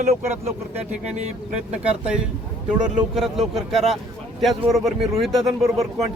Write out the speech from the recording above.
लवकरात लवकर त्या ठिकाणी प्रयत्न करता येईल तेवढं लवकरात लवकर करा. त्याचबरोबर मी रोहितदादांबरोबर.